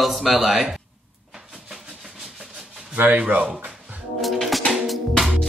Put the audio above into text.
Smelly. Very rogue.